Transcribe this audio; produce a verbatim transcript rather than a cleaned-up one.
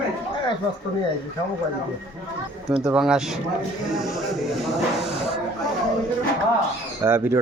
তুমি তো বাঙ্গাস। ভিডিও।